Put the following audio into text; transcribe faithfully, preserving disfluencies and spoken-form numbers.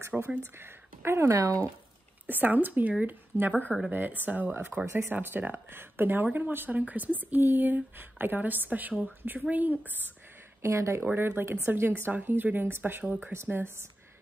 Ex-Girlfriends. I don't know. Sounds weird. Never heard of it. So of course I snatched it up. But now we're gonna watch that on Christmas Eve. I got us special drinks and I ordered, like, instead of doing stockings, we're doing special Christmas.